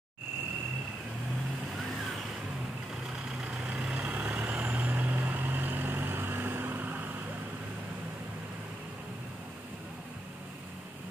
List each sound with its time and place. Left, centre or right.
3.3 s vehicle: centre